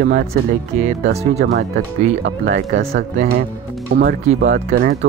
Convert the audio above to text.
जमात से लेके 10वीं जमात तक भी अप्लाई कर सकते हैं। उम्र की बात करें तो।